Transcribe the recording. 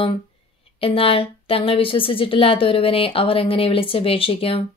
എന്നാൽ തങ്ങൾ വിശ്വസിച്ചിട്ടില്ലാത്ത ഒരുവനെ അവർ എങ്ങനെ വിളിച്ചപേക്ഷിക്കും?